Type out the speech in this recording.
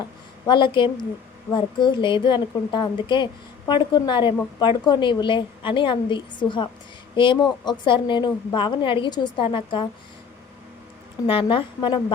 వాళ్ళకేం వర్క్ లేదు అనుకుంటా, అందుకే పడుకున్నారేమో, పడుకోనీవులే అని అంది సుహ. ఏమో ఒకసారి నేను బావని అడిగి చూస్తానక్క. నాన్న మనం.